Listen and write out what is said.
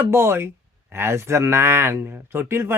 Boy as the man. தொட்டில்.